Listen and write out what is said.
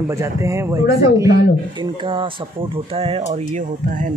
बजाते हैं वो थोड़ा सा उठा लो। इनका सपोर्ट होता है और ये होता है।